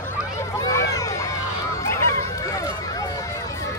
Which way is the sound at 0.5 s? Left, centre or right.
Centre.